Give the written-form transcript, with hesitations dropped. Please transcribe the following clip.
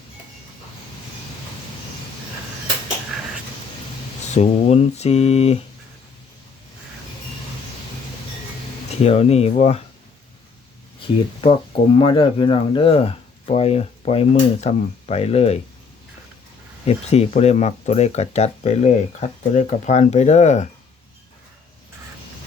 04 เที่ยวนี้บ่ขีดบ่กลมมาเด้อพี่น้องเด้อ ปล่อยมือทำไปเลย เอฟซีผู้ใดมักตัวใดก็จัดไปเลย ขัดตัวใดก็ผ่านไปเด้อ